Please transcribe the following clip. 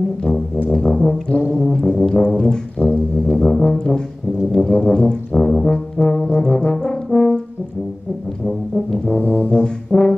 (no speech)